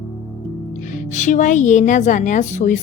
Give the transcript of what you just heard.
शिवाय येण्या जाण्यास सोयी.